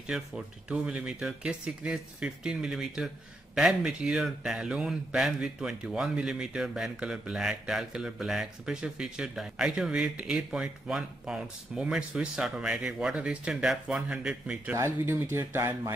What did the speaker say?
42 mm, case thickness 15 mm, band material nylon, band width 21 mm, band color black, dial color black, special feature item weight 8.1 pounds, movement Swiss automatic, water resistant depth 100 meter, dial videometer time.